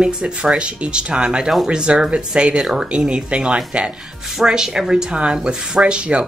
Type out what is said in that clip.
Mix it fresh each time. I don't reserve it, save it, or anything like that. Fresh every time with fresh yolk.